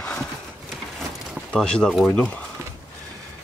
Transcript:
Taşı da koydum.